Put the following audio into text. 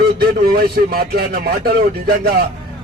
అసదుద్దీన్ ఓవైసీ మాట్లాడిన మాటలు నిజంగా.